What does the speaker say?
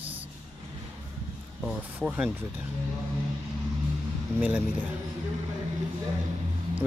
Or 400 millimeter.